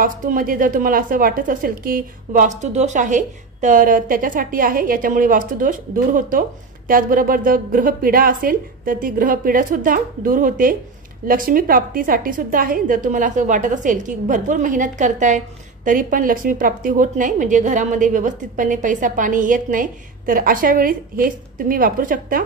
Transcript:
वास्तूमध्ये जर तुम्हाला असं वाटत असेल की वास्तुदोष आहे तर त्याच्यासाठी आहे, याच्यामुळे वास्तुदोष दूर होतो. त्याचबरोबर जर ग्रहपीडा असेल तर ती ग्रहपीडासुद्धा दूर होते. लक्ष्मी प्राप्तीसाठी सुद्धा आहे. जर तुम्हाला असं वाटत असेल की भरपूर मेहनत करताय तरी पण लक्ष्मी प्राप्ती होत नाही, म्हणजे घरामध्ये व्यवस्थितपणे पैसा पाणी येत नाही, तर अशा वेळी हे तुम्ही वापरू शकता.